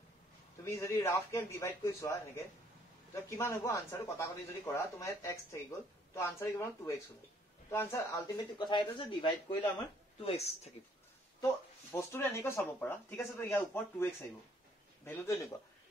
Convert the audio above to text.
তুমি যদি ৰাফকে ডিভাইড কৰি চোৱা এনেকে, তো কিমান হ'ব আনচাৰটো? কটাকটি যদি কৰা, তোমাৰ ইয়াত এক্স থাকি গ'ল, তো আনচাৰ কিমান? 2x ওলাল। তো আনচাৰ আল্টিমেটলি কথা এটা যে ডিভাইড কৰিলে আমাৰ 2x থাকিব। তো বস্তুটো এনেকৈ চাব পাৰা, ঠিক আছে? তো ইয়াৰ ওপৰত 2x আহিব, ভেলুটো এনেকুৱা।